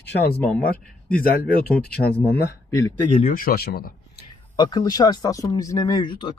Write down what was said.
Şanzıman var. Dizel ve otomatik şanzımanla birlikte geliyor şu aşamada. Akıllı şarj istasyonumuz yine mevcut.